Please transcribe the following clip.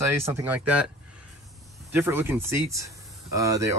Something like that. Different looking seats. They